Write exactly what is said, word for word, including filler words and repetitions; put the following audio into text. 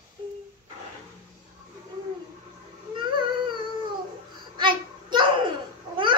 No, I don't want.